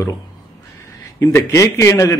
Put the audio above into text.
வரும். இந்த KK நகர்.